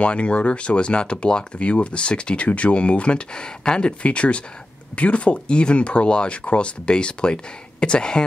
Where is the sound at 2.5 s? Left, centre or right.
Left.